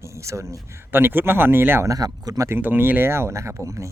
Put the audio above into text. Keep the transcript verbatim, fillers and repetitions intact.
นี่โซนนี้ตอนนี้ขุดมาหอดนี้แล้วนะครับขุดมาถึงตรงนี้แล้วนะครับผมนี่